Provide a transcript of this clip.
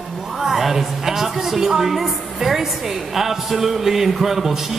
That is And she's going to be on this very stage. Absolutely incredible. She